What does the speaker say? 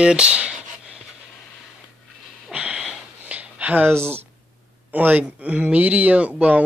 It has like medium, well,